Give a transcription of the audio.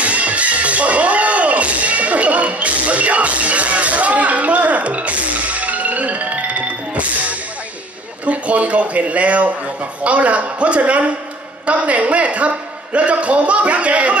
โอ้โห สุดยอด เก่งมาก ทุกคนเขาเห็นแล้ว เอาล่ะ เพราะฉะนั้นตำแหน่งแม่ทัพเราจะขอมอบให้แก